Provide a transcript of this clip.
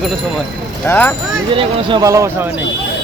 কোনো সময়। হ্যাঁ, নিজের কোনো সময় ভালোবাসা হয় নাই।